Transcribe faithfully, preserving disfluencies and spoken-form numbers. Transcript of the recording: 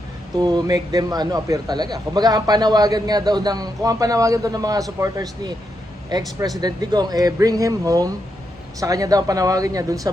To make them ano appear talaga. Kumbaga ang panawagan nga daw ng kung ang panawagan daw ng mga supporters ni ex-President Digong eh bring him home, sa kanya daw ang panawagan niya dun sa.